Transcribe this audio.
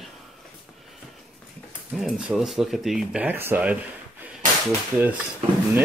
And so let's look at the back side with this.